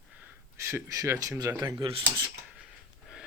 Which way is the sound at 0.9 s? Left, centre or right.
Right.